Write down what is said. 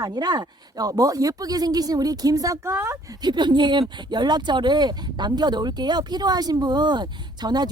아니라 뭐 예쁘게 생기신 우리 김석건 대표님 연락처를 남겨 놓을게요. 필요하신 분 전화.